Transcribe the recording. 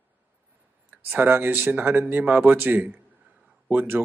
사랑이신 하느님 아버지, 온종일